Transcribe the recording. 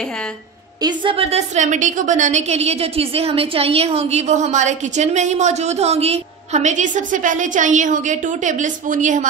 हैं। इस ज़बरदस्त रेमेडी को बनाने के लिए जो चीज़ें हमें चाहिए होंगी वो हमारे किचन में ही मौजूद होंगी। हमें जी सबसे पहले चाहिए होंगे 2 टेबलस्पून ये हमारे।